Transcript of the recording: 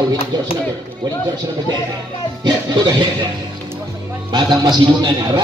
Winning jersey number 10. Head to the head. Batang Masidungan.